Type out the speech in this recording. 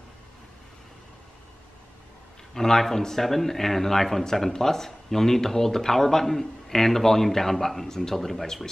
On an iPhone 7 and an iPhone 7 Plus, you'll need to hold the power button and the volume down buttons until the device restarts.